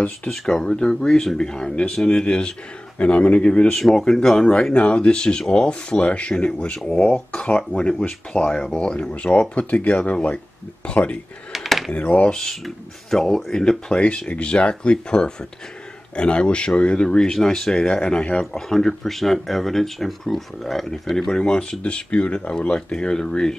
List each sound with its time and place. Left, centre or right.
0.3 s speech: centre
3.7 s speech: centre
4.7 s speech: left
11.5 s a sound: centre
11.9 s speech: left
12.4 s speech: centre
18.4 s speech: centre